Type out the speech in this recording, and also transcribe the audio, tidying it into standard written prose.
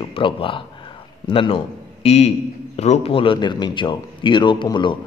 ప్రభువా, నన్ను ఈ రూపంలో నిర్మించావు, ఈ రూపంలో.